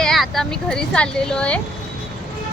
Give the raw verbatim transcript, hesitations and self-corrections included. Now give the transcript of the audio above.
आता मी घरी चाललेलो आहे.